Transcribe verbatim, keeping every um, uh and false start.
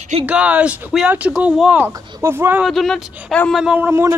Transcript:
Hey guys, we have to go walk with Ryan Donut and my mom Ramona.